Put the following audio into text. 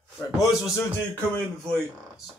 Right, boys, facility coming in before you.